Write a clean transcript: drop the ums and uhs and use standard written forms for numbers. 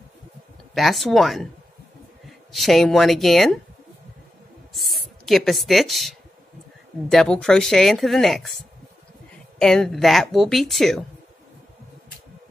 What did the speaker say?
That's 1. Chain 1 again, skip a stitch, double crochet into the next, and that will be 2.